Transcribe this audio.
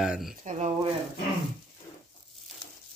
Sa lower.